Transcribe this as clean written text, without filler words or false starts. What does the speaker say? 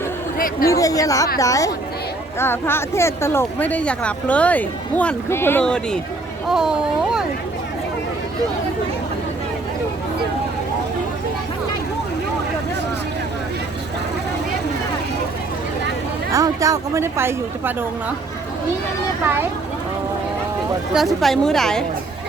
มีได้อย่าหลับได้ พระเทศน์ตลกไม่ได้อยากหลับเลย ม่วนคือเพลอนี่ โอ้ย เอ้า เจ้าก็ไม่ได้ไปอยู่จำปาดงเนาะ นี่ไม่ได้ไป อ๋อ เจ้าสิไปมื้อใด